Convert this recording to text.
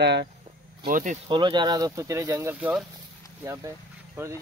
बहुत ही स्लो जा रहा है दोस्तों। चलिए जंगल की ओर, यहाँ पे छोड़ दीजिए।